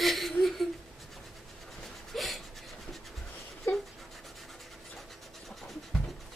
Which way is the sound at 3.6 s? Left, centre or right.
Left.